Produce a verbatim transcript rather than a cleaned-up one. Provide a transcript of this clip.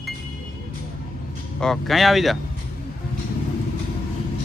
Okay, અહીં આવી જા.